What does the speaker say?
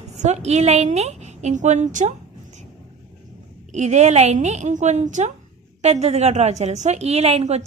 So ఈ లైన్ని ఇంకొంచెం, ఇదే లైన్ని ఇంకొంచెం పెద్దదిగా డ్రా చేయాలి. సో ఈ లైన్కి వచ్చి.